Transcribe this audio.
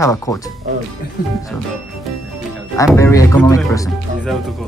Have a coat. So, I'm very economic person. Without coat.